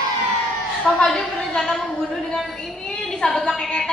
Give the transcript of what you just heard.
Pak Fadil berencana membunuh dengan ini disabet pakai ketek.